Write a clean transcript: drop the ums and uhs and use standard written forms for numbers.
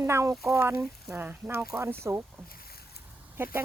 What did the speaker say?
เน่าก่อนนะเน่าก่อนสุก เฮ็ดจั่ง